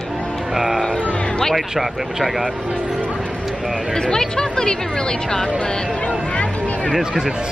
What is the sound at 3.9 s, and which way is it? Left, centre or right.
Speech, left.